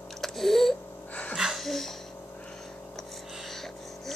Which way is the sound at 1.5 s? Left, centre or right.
Centre.